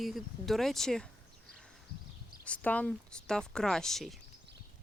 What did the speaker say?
І, до речі, стан став кращий.